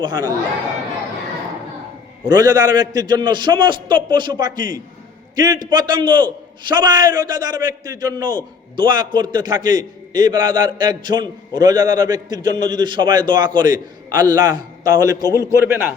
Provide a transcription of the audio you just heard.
সুবহানাল্লাহ। রোজাদার ব্যক্তির জন্য সমস্ত পশু পাখি, কীট পতঙ্গ সবাই রোজাদার ব্যক্তির জন্য দোয়া করতে থাকে। এই ব্রাদার, একজন রোজাদার ব্যক্তির জন্য যদি সবাই দোয়া করে, আল্লাহ তাহলে কবুল করবে না?